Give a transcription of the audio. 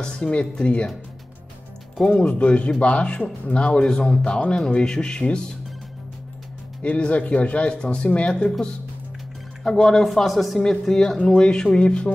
Simetria com os dois de baixo, na horizontal, né, no eixo X. Eles aqui, ó, já estão simétricos. Agora eu faço a simetria no eixo Y.